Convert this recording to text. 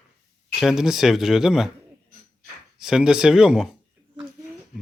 Kendini sevdiriyor, değil mi? Seni de seviyor mu?